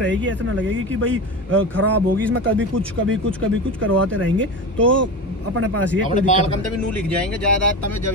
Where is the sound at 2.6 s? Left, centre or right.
Right.